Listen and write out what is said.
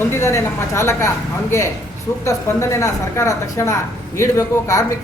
ಹೊಂದಿದ್ದಾನೆ ನಮ್ಮ ಚಾಲಕ, ಅವನಿಗೆ ಸೂಕ್ತ ಸ್ಪಂದನೆನ ಸರ್ಕಾರ ತಕ್ಷಣ ನೀಡಬೇಕು. ಕಾರ್ಮಿಕ.